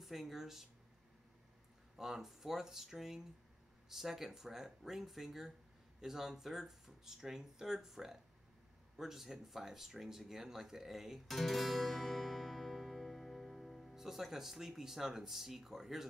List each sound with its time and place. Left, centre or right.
0.0 s speech: centre
2.0 s speech: centre
11.2 s music: centre
13.9 s speech: centre